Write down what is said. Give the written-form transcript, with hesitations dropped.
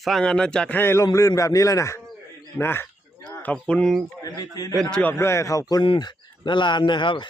สร้างอาณาจักรให้ร่มรื่นแบบนี้แล้วนะ ขอบคุณ เพื่อนจวบด้วยขอบคุณนารานนะครับ